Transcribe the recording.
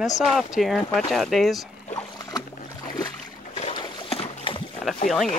Of soft here. Watch out, Days. Got a feeling.